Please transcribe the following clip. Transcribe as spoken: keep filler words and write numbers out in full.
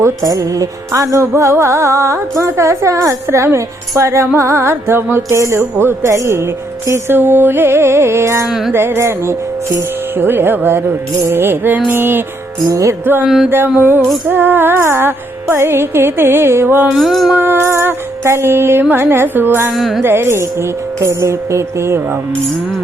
తల్లి. అనుభవాత్మక శాస్త్రమే పరమార్థము తెలుపు తల్లి. శిశువులే అందరని, శిష్యులెవరు లేరని నిర్ద్వంద్వముగా పలికితేవమ్మ. తల్లి మనసు అందరికీ తెలిపితివమ్మ.